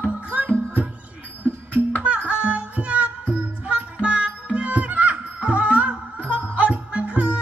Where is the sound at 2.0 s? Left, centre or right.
Right.